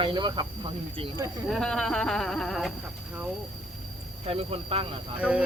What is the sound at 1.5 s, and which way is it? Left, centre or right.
Speech, centre.